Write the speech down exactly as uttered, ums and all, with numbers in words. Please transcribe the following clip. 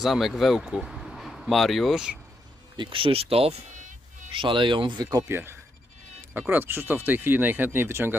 Zamek w Ełku. Mariusz i Krzysztof szaleją w wykopie. Akurat Krzysztof w tej chwili najchętniej wyciąga